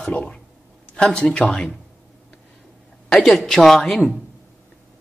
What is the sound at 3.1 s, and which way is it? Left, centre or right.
A woman's voice, centre.